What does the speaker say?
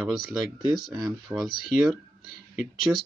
Travels like this and falls here. It just